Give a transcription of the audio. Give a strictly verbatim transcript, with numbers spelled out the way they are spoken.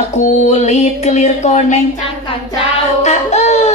Kulit kelir koneng. Cangkang cau. Ah.